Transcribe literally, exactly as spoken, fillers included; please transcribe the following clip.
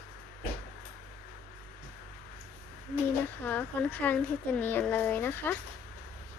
นี่นะคะค่อนข้างที่จะเนียนเลยนะคะ